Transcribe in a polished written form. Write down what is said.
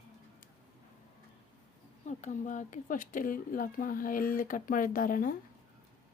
ಕಂಬ ಹಾಕಿ ಫಸ್ಟ್ ಎಲ್ಲಿ ಲಾಕ್ ಎಲ್ಲಿ ಕಟ್ ಮಾಡಿದ ದಾರನ.